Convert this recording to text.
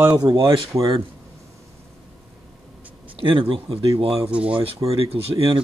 Over y squared, integral of dy over y squared equals the integral.